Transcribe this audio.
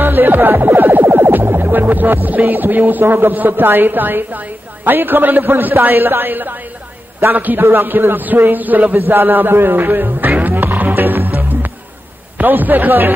Live right. And when we just meet, we used to hug up so tight. Are you coming in different style? Gonna keep it rocking and swing. The love is all I bring. No second.